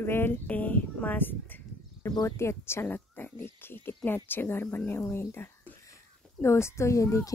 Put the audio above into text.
Well है मस्त, बहुत ही अच्छा लगता है। देखिए कितने अच्छे घर बने हुए हैं इधर। दोस्तों ये देखिए।